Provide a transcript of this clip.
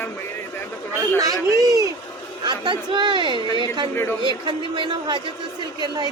अरे नाही, आताच होय. एखादी महिना भाज्याच असेल केला.